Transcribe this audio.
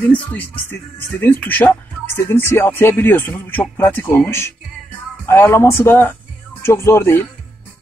İstediğiniz tuşa istediğiniz şeyi atayabiliyorsunuz. Bu çok pratik olmuş. Ayarlaması da çok zor değil.